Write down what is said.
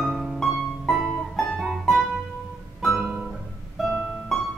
(no speech)